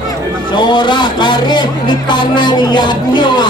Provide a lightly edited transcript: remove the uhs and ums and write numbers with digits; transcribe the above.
Corah karih di kanang yadnya.